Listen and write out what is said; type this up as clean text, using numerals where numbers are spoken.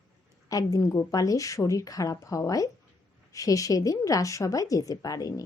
একদিন গোপালের শরীর খারাপ হওয়ায় সে সেদিন রাজসভায় যেতে পারেনি।